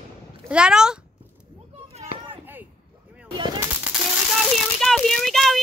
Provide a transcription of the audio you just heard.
Is that all? The other. Here we go, here we go, here we go.